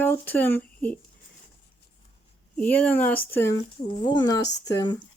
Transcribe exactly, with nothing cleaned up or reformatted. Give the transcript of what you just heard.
Jedenastym, dwunastym.